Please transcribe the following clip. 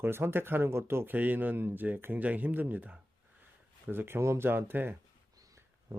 그걸 선택하는 것도 개인은 이제 굉장히 힘듭니다. 그래서 경험자한테.